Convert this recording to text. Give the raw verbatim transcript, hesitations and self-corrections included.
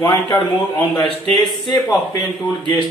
Pointer move on the stage, shape of pen tool gets.